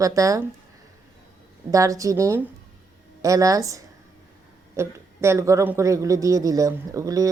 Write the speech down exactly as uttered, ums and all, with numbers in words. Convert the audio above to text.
পাতা, দারচিনি, এলাচ, একটু তেল গরম করে এগুলো দিয়ে দিলাম। ওগুলি।